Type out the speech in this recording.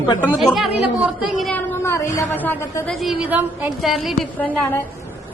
പെട്ടെന്ന് എനിക്കറിയില്ല പുറത്ത് എങ്ങനെയാണെന്നൊന്നും അറിയില്ല. പക്ഷെ അകത്തത്തെ ജീവിതം എൻറ്റയർലി ഡിഫറെന്റ് ആണ്.